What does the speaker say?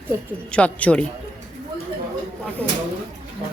চচ্চড়ি।